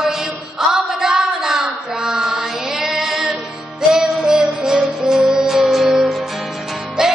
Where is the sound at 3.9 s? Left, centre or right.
Centre.